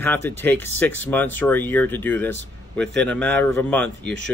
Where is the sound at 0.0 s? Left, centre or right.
Centre.